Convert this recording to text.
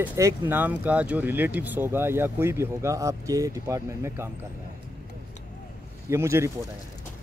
एक नाम का जो रिलेटिव्स होगा या कोई भी होगा आपके डिपार्टमेंट में काम कर रहा है, ये मुझे रिपोर्ट आया है।